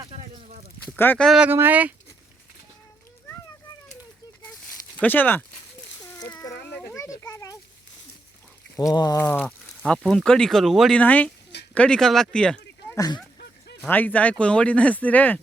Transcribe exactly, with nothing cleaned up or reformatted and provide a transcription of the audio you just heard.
काय करायला लाग माय? कशाला? हो, आपण कढी करू, वडी नाही, कढी करायला लागती. आईचं ऐकून वडी नसते रे.